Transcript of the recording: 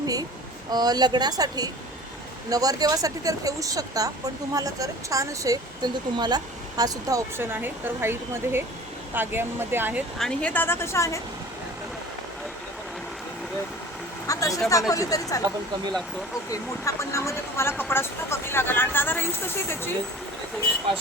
तुम्ही लग्नासाठी, नवरदेवासाठी तर घेऊच शकता, पण तुम्हाला जर छान असे तर तुम्हाला हा सुद्धा ऑप्शन आहे. तर व्हाईटमध्ये हे ताग्यांमध्ये आहेत. आणि हे दादा कशा आहेत? हा, तसेच दाखवले तरी चालेल. पण कमी लागतो. ओके, मोठ्या पन्नामध्ये तुम्हाला कपडा सुद्धा कमी लागेल. आणि दादा, रेंज कशी आहे त्याची?